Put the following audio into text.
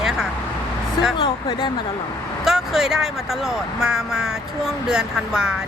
เนี้ยค่ะ ซึ่งเราเคยได้มาตลอด ก็เคยได้มาตลอดมาช่วงเดือนธันวา